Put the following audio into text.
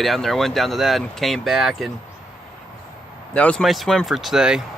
Down there, I went down to that and came back, and that was my swim for today.